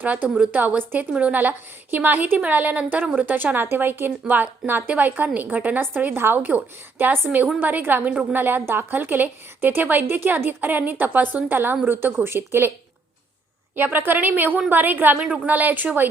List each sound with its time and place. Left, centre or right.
0.5 s a woman's voice: right
7.6 s a woman's voice: right
13.7 s a woman's voice: right